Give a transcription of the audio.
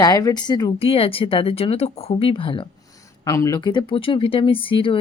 ডায়াবেটিসের রুগী আছে তাদের জন্য তো খুবই ভালো। আমলকিতে প্রচুর ভিটামিন সি রয়েছে।